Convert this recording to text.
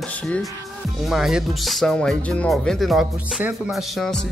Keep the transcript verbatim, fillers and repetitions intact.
Uma redução aí de noventa e nove por cento na chance.